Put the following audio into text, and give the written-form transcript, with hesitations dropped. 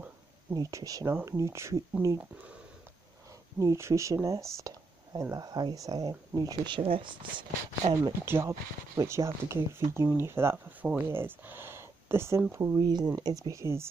Nutritionist, and that's how you say it, nutritionist's job, which you have to go for uni for that for 4 years. The simple reason is because